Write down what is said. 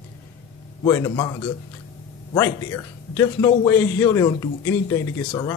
Well, in the manga, right there. There's no way in hell they don't do anything to get Sarada.